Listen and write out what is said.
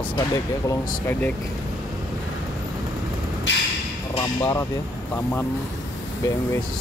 Skydeck ya, kolong Skydeck Ram Barat ya, Taman BMW.